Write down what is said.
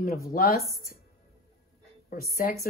Of lust or sex.